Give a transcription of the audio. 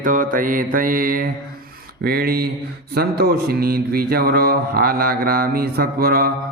तये तये वेळी संतोषिनी द्विजवर आला ग्रामी सत्वर.